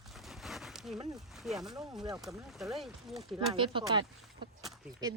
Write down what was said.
นี่มันเสียมันลงแล้วกับมันก็เลยหมูขี้ลาย เป็ดผักกาด